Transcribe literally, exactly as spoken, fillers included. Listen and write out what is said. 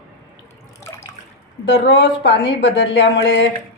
दररोज पाणी बदलल्यामुळे.